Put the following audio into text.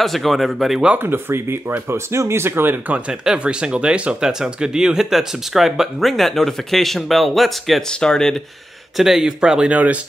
How's it going, everybody? Welcome to Freebeat, where I post new music-related content every single day. So if that sounds good to you, hit that subscribe button, ring that notification bell. Let's get started. Today, you've probably noticed